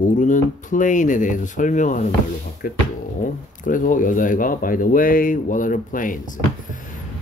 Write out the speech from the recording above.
모르는 plane에 대해서 설명하는 말로 바뀌었죠. 그래서 여자애가 by the way, what are the planes?